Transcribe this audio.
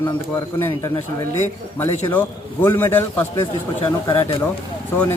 వరకు నేను ఇంటర్నేషనల్ వెళ్ళి మలేషియాలో gold medal first place తీసుకొచ్చాను కరాటేలో. సో నేను.